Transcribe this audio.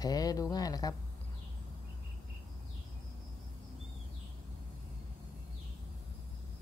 แท้ดูง่ายนะครับ